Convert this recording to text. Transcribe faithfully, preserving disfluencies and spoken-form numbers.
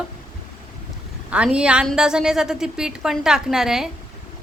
आणि अंदाजानेच आता ती पीठ पण टाकणार आहे.